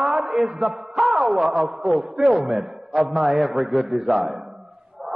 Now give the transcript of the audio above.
Is the power of fulfillment of my every good desire.